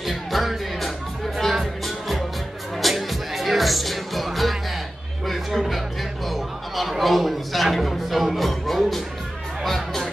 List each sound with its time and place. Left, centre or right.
0.0 s music: centre
5.2 s a sound: centre
9.7 s music: centre